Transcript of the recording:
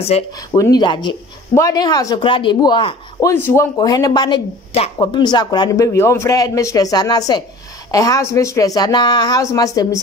Sɛ ɔnni dagye. Boarding house koraa deɛ, ebi wɔ hɔ a, ɔnsi hɔ nkɔhwɛ ne ba no da kɔpem sɛ akwadaa no bɛwie. Ɔmfrɛ headmistress anaasɛ house mistress anaa house master mu.